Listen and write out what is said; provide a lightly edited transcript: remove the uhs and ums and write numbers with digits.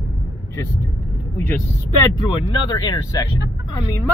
We just sped through another intersection. I mean,